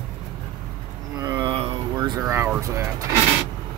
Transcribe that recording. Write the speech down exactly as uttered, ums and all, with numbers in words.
Uh, where's their hours at?